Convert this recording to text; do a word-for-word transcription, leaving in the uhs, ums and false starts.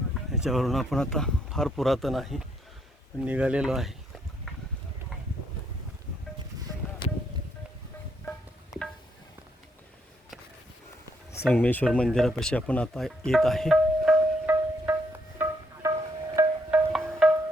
याच्यावरून आपण आता फार पुरातन आहे, पण निघालेलो आहे. संगमेश्वर मंदिरापाशी आपण आता येत आहे.